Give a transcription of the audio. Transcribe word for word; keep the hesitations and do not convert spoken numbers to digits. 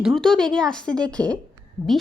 দ্রুত বেগে আসতে দেখে।